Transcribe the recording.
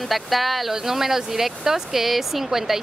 Contactar a los números directos, que es 55.